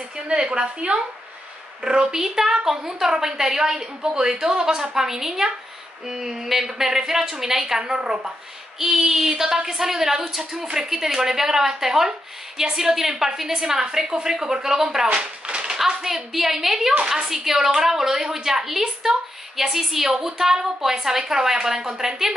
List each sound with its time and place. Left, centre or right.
0.3 s a woman's voice: right
1.8 s a woman's voice: centre
8.7 s a woman's voice: centre
15.4 s clapping: right
15.7 s a woman's voice: centre